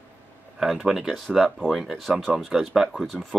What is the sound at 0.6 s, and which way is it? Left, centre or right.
Speech, centre.